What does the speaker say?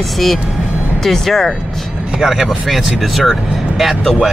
Fancy dessert. You got to have a fancy dessert at the wedding.